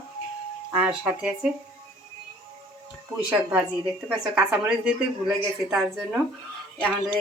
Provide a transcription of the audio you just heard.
আর সাথে আছে পুঁই শাক ভাজি। দেখতে পাচ্ছ কাঁচামরিচ দিতে ভুলে গেছি, তার জন্য এখন।